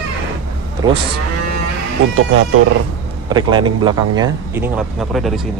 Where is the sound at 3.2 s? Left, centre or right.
Centre.